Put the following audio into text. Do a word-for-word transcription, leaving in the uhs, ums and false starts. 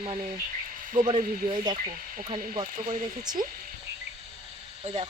মানে গোবরের ভিডিও। এই দেখো, ওখানে গর্ত করে রেখেছি, ওই দেখো।